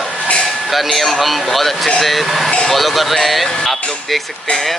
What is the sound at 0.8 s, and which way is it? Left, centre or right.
Speech, centre.